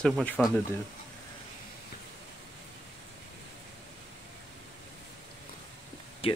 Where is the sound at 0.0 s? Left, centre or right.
Centre.